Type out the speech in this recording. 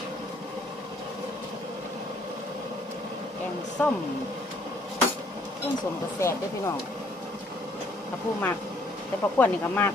แกงส้ม แกงส้มก็แซ่บเด้อพี่น้อง ถ้าผู้มัก แต่ป้าควรนี่ก็มัก